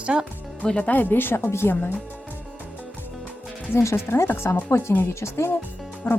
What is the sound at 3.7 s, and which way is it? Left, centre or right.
Speech, left.